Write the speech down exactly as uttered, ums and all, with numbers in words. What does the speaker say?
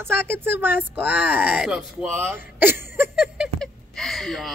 I'm talking to my squad. What's up, squad? See,